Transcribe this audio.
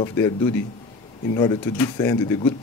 Of their duty in order to defend the good.